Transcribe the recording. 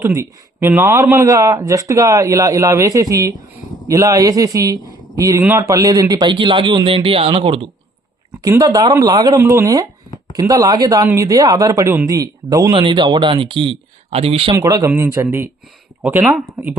అవుతుంది. మీరు నార్మల్గా జస్ట్గా ఇలా ఇలా వేసేసి ఈ రింగ్ not పడలేదేంటి, పైకి లాగి ఉందేంటి అనకూడదు. కింద దారం లాగడంలోనే, కింద లాగే దాని మీదే ఆధారపడి ఉంది డౌన్ అనేది అవ్వడానికి. అది విషయం కూడా గమనించండి. ఓకేనా? ఇప్పుడు.